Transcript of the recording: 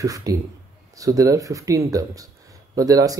15. So there are 15 terms. Now they're asking